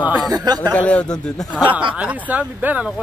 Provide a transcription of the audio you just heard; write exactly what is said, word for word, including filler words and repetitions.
Adinkaa la yaabi doontiin. Aniga Saami beena noqon.